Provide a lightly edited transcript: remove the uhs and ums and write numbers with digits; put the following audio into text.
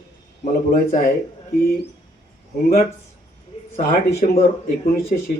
मला बोलायचं आहे की home guards 6 December 1946.